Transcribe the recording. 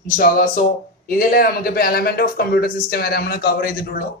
ഇൻഷാല്ലാ. സോ ഇതിൽ നമുക്കിപ്പോൾ element of computer system വരെ നമ്മൾ കവർ ചെയ്തിട്ടുള്ളൂ.